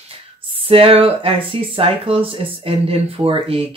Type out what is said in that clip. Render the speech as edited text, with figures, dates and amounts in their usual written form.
So I see cycles is ending for a